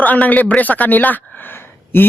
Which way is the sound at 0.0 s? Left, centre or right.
Left.